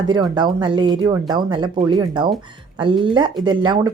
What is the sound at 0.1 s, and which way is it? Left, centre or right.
A woman's voice, centre.